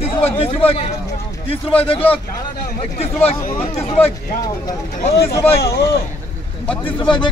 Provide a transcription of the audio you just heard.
30 रुपए, 30 रुपए, 30 रुपए देख लो, 31 रुपए, 32 रुपए, 32 रुपए, 32 रुपए।